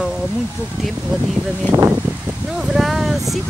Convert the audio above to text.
Ou muito pouco tempo, relativamente, não haverá sítio.